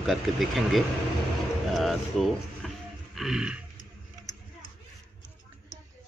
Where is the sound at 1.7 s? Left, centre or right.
Centre.